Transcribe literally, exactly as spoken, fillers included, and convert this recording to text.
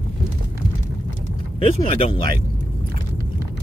Here's one I don't like.